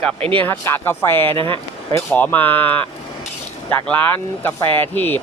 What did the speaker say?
กับไอเนี่ยฮะกากกาแฟนะฮะไปขอมา จากร้านกาแฟที่